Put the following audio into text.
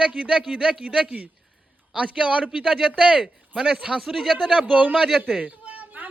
দেখি দেখি দেখি দেখি আজকে অর্পিতা যেতে, মানে শাশুড়ি যেতে না বৌমা যেতে?